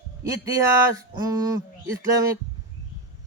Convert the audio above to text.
ইতিহাস, ইসলামিক।